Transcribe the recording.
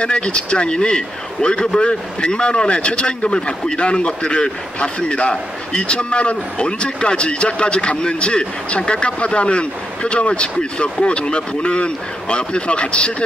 새내기 직장인이 월급을 100만 원의 최저임금을 받고 일하는 것들을 봤습니다. 2천만 원 언제까지 이자까지 갚는지 참 깝깝하다는 표정을 짓고 있었고, 정말 보는 옆에서 같이 실태.